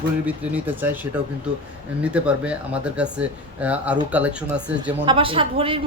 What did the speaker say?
ভরির ভিতরে নিতে চায় সেটাও কিন্তু নিতে পারবে। আমাদের কাছে আরও কালেকশন আছে, যেমন আবার 7 ভরির।